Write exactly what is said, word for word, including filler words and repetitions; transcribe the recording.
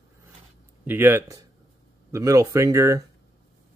You get the middle finger.